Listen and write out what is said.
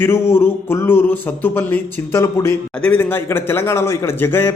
తిరువూరు, కొల్లూరు, సత్తుపల్లి, చింతలపూడి. అదేవిధంగా ఇక్కడ తెలంగాణలో ఇక్కడ జగ్గయ్య.